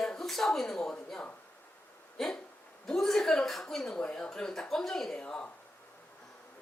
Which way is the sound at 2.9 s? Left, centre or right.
Centre.